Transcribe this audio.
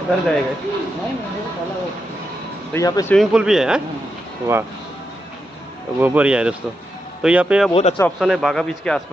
डर जाएगा। तो यहाँ पे स्विमिंग पूल भी है, हैं? वाह, वो बढ़िया है दोस्तों। तो यहाँ पे बहुत अच्छा ऑप्शन है बागा बीच के आसपास।